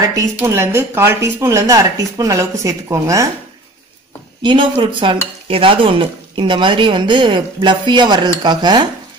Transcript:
அரை டீஸ்பூன்லேருந்து கால் டீஸ்பூன்லேருந்து அரை டீஸ்பூன் அளவுக்கு சேர்த்துக்கோங்க. Eno fruit salt ஏதாவது ஒன்று இந்த மாதிரி வந்து ப்ளஃபியாக வர்றதுக்காக.